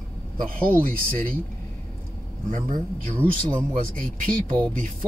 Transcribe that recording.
The holy city. Remember, Jerusalem was a people before.